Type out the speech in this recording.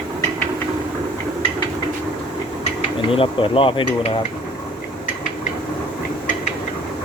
อันนี้เราเปิดรอบให้ดูนะครับ